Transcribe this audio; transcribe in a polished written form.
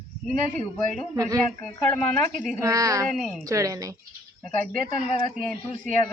ઈ નથી ઉપાડ્યું, પણ ક્યાંક ખડમાં નાખી દીધું, ચડે નહીં. ચડે નહીં. કાંઈ 2-3 વર્ષથી અહીં તુલસી.